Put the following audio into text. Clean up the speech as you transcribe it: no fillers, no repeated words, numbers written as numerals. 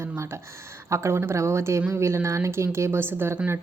అనమాట. అక్కడ ఉన్న ప్రభావతి ఏమో వీళ్ళ నాన్నకి ఇంకే బస్సు దొరకనట్టు.